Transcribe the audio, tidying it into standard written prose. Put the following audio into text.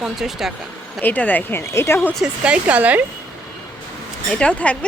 টাকা। এটা দেখেন, এটা হচ্ছে স্কাই কালার, এটাও থাকবে।